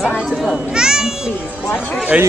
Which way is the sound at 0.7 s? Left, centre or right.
Centre.